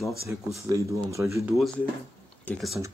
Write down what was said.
Novos recursos aí do Android 12, que é questão de